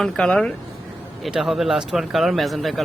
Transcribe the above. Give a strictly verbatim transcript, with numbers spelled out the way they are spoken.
Colour, এটা হবে last one colour, magenta colour.